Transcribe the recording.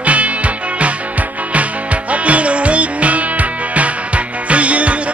I've been waiting for you.